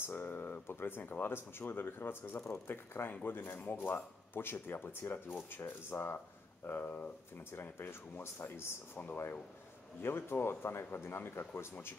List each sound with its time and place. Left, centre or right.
0.0 s speech: left
7.5 s speech: left